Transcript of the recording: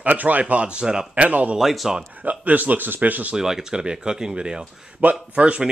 A tripod set up and all the lights on. This looks suspiciously like it's going to be a cooking video. But first we